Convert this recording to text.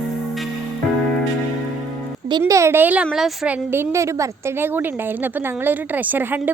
ഇതിന്റെ ഇടയിൽ നമ്മളെ ഫ്രണ്ടിന്റെ ഒരു ബർത്ത്ഡേ കൂടി ഉണ്ടായിരുന്നു. അപ്പോൾ ഞങ്ങളൊരു ട്രഷർ ഹണ്ട്.